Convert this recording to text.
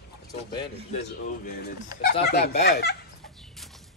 It's old bandage. There's old bandage. It's not that bad.